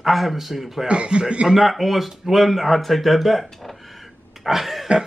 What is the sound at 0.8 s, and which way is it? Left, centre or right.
Speech, right.